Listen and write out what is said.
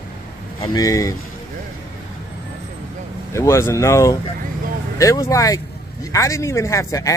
I mean, it wasn't no. It was like, I didn't even have to